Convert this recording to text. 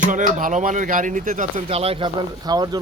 ভালো মানের গাড়ি নিতে চাচ্ছেন চালায় খাবেন খাওয়ার জন্য।